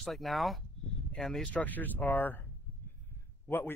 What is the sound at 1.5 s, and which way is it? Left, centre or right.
Speech, left.